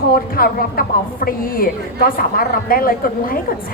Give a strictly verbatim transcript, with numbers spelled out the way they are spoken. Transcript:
โค้ดค่ะรับกระเป๋าฟรี ก็สามารถรับได้เลยกดไลค์กดแช